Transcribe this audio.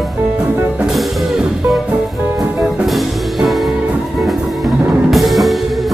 (no speech)